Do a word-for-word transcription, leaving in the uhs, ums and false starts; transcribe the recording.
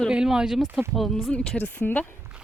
Elma ağacımız tapu alanımızın içerisinde.